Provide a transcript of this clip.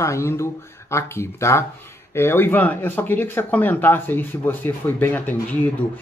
Saindo aqui, tá? Ô Ivan, eu só queria que você comentasse aí se você foi bem atendido,